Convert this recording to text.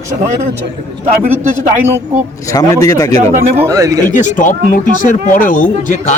হয়ে রয়েছে, তার বিরুদ্ধে যেটা আইন সামনের দিকে তাকিয়ে আমরা নেব। এই যে স্টপ নোটিশের পরেও যে কাজ।